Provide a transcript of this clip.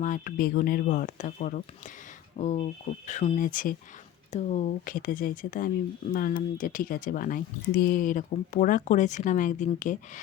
মা একটু বেগুনের ভর্তা করো, ও খুব শুনেছে, তো ও খেতে চাইছে। তো আমি ভাবলাম যে ঠিক আছে বানাই। দিয়ে এরকম পোড়া করেছিলাম একদিনকে।